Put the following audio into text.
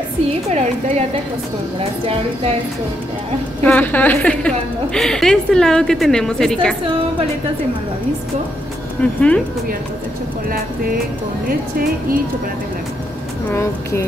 Sí, pero ahorita ya te acostumbras, ya ahorita es como ya. De vez en cuando. De este lado, ¿qué tenemos, Erika? Estas son paletas de malvavisco, cubiertas de chocolate con leche y chocolate blanco. Ok.